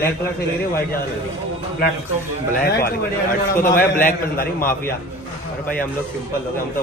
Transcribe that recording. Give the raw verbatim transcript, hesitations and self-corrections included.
Black colour से लग रही है, व्हाइट ज़्यादा लग रही है? ब्लैक ब्लैक वाली। हर्ष को तो भाई ब्लैक पसंद आ रही है, माफिया। और भाई हम लोग सिंपल लोग हैं, हम तो।